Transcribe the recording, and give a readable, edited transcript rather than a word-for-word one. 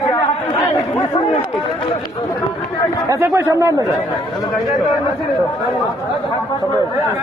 এসে কই সামনে।